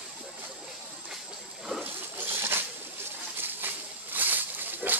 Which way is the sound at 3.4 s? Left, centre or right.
Right.